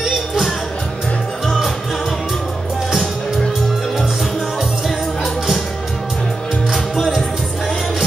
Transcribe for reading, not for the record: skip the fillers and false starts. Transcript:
Be quiet. Lord, I don't wanna cry. And won't somebody tell me, what is this man?